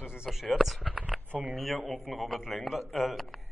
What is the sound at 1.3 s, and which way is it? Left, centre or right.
Speech, right.